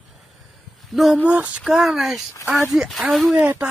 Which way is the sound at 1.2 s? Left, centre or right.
Centre.